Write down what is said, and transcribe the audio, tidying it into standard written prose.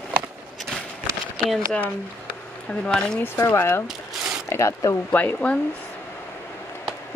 And I've been wanting these for a while. I got the white ones.